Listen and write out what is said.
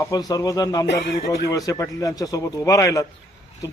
आपण सर्वजण आमदार दिलीपरावजी वळसे पाटील यांच्यासोबत उभा राहिलात.